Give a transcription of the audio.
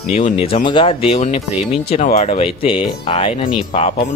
నీవు నిజముగా దేవుణ్ణి ప్రేమించిన వాడవైతే ఆయన నీ పాపములు